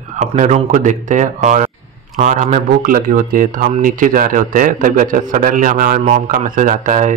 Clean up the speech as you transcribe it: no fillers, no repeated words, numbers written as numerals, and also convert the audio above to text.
अपने रूम को देखते हैं और हमें भूख लगी होती है तो हम नीचे जा रहे होते हैं। तभी अच्छा सडनली हमें हमारे मॉम का मैसेज आता है।